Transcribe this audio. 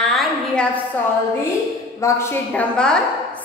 And we have solved the worksheet number